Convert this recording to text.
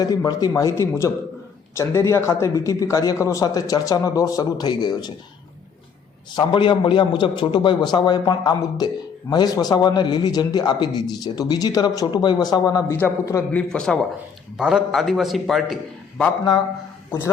મળતી માહિતી મુજબ ચંદેરિયા ખાતે બીટીપી કાર્યકરો સાથે ચર્ચાનો દોર શરૂ થઈ ગયો છે. સાંભળ્યા મળ્યા મુજબ છોટુભાઈ વસાવાએ પણ આ મુદ્દે મહેશ વસાવાને લીલી ઝંડી આપી દીધી છે. તો બીજી તરફ છોટુભાઈ વસાવાના બીજા પુત્ર દિલીપ વસાવા ભારત આદિવાસી પાર્ટી બાપના ગુજરાત.